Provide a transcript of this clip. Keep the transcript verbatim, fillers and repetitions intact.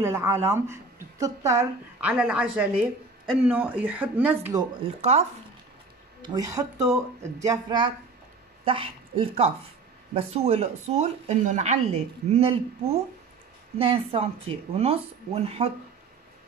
العالم بتضطر على العجلة انه يحط نزلوا ال cuff ويحطوا ال diaphragme تحت ال cuff، بس هو الأصول انه نعلي من ال pouls اثنين سنتي ونص ونحط.